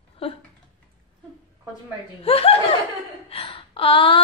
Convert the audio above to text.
거짓말쟁이. 아.